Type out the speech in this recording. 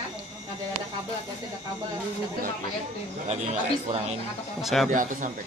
Ada kabel, hati-hati ada kabel. Lagi nggak kurang ini. Sehat. Di atas sampai.